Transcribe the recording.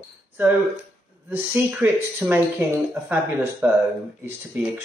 So the secret to making a fabulous bow is to be